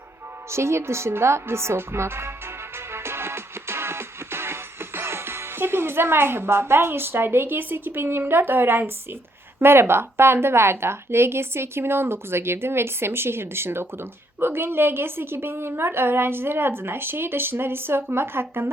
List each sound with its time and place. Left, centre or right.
0.5 s speech: right
2.7 s music: right
9.6 s a woman's voice: right